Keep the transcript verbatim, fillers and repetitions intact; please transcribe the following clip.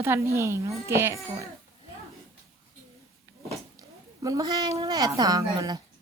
ทันแห้งเนาะแกะก่อน มันบ่แห้งนั่นแหละตอกมันละ.